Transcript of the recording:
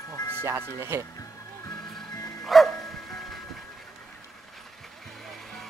哦，写一个。